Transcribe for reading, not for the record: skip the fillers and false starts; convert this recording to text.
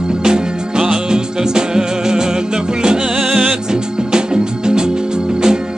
ካልተሰለፉለት።